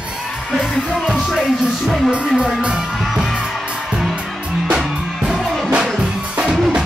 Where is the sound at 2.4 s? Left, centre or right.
Centre.